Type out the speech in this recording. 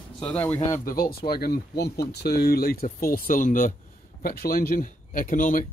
So there we have the Volkswagen 1.2 litre four-cylinder petrol engine, economic.